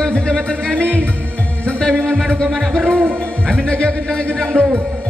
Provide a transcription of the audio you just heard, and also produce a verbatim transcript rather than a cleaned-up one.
Sejabatan kami, sentai memang madu ke mana beru, amin lagi gendang gendang do.